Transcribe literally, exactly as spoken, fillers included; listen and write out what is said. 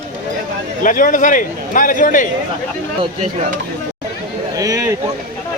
ఇలా చూడండి సరే, నా ఇలా చూడండి. వచ్చేసిన.